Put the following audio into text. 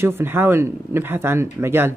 شوف، نحاول نبحث عن مجال.